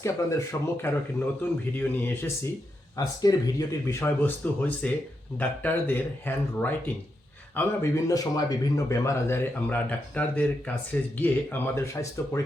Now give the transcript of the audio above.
আজকে আপনাদের সম্মুখে আরও একটি নতুন ভিডিও নিয়ে এসেছি। আজকের ভিডিওটির বিষয়বস্তু হয়েছে ডাক্তারদের হ্যান্ড রাইটিং। আমরা বিভিন্ন সময় বিভিন্ন বেমার আজারে আমরা ডাক্তারদের কাছে গিয়ে আমাদের স্বাস্থ্য।